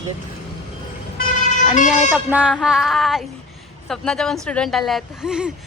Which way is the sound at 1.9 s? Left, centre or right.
Centre.